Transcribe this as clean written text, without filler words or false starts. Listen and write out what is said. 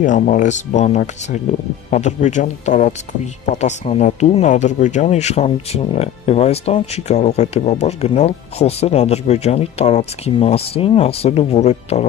Համար ես բանակցելու։ Ադրբեջանի տարածքի պատասխանատուն Ադրբեջանի իշխանությունն է, եւ Հայաստանը չի կարող հետեւաբար գնալ խոսել Ադրբեջանի տարածքի մասին, ասելով, որ այդ